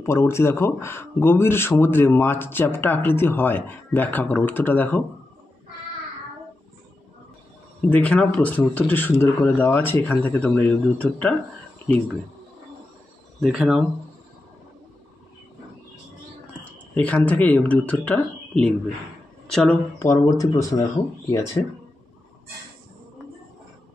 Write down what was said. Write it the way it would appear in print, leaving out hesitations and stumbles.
পরবর্তী দেখো, গভীর সমুদ্রে মাছ চ্যাপ্টা আকৃতি হয়, ব্যাখ্যা করো। উত্তরটা দেখো, দেখে নাও, প্রশ্নের উত্তরটি সুন্দর করে দেওয়া আছে, এখান থেকে তোমরা এই উত্তরটা লিখবে। দেখে নাও, এখান থেকে এই অবধি উত্তরটা লিখবে। চলো পরবর্তী প্রশ্ন দেখো কি আছে।